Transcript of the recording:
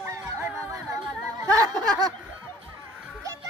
Ay, bawal, bawal, bawal.